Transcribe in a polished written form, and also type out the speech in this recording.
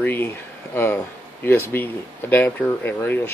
USB adapter at Radio.